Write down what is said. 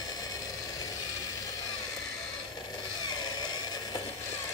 (no speech)